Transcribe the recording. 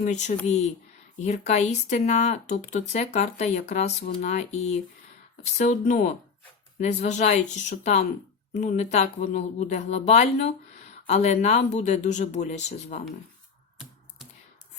Мечові, гірка істина, тобто це карта якраз вона і все одно, незважаючи, що там, ну, не так воно буде глобально, але нам буде дуже боляче з вами.